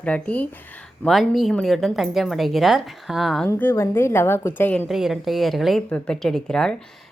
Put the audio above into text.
பிராட்டி வால்மீகி முனிவரிடம் தஞ்சம் அடைகிறார். அங்கு வந்து லவா குச்சா என்ற இரட்டையர்களை பெற்றெடுக்கிறாள்.